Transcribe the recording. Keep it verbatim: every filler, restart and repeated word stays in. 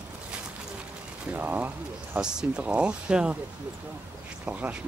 Ja, hast ihn drauf? Ja. Storch.